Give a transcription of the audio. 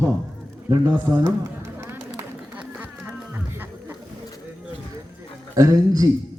രണ്ടാം സ്ഥാനം രഞ്ജി.